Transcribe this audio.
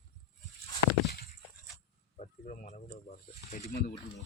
పత్తి కూడా మన కూడా బాగా. గడ్డి మందు కొట్టి.